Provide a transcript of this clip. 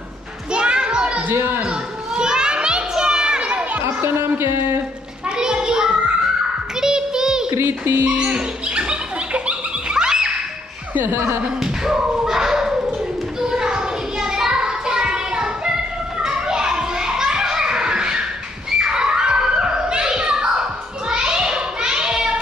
जियान। आपका नाम क्या है? कृति। कृति।